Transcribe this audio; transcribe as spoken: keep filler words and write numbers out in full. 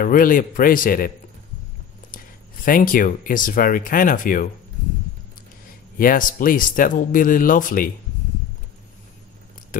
Really appreciate it. Thank you, it's very kind of you. Yes, please, that would be lovely.